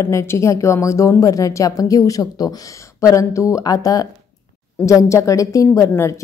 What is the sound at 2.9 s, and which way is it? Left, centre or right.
A woman's voice, left.